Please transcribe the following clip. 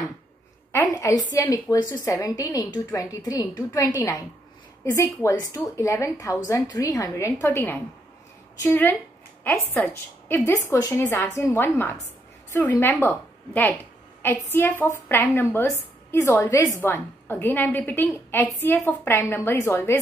And LCM equals to 17 into 23 into 29 is equals to 11,339. Children, as such, if this question is asked in 1 marks, so remember that HCF of prime numbers is always 1. Again, I am repeating, HCF of prime number is always